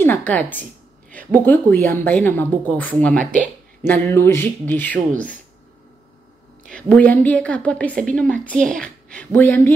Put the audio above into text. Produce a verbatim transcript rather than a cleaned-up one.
Na kati bokoki koyamba ye na maboko ya ofungwama te. Na logique des choses, boyambi ye kaka po apesa bino matière, boyambi.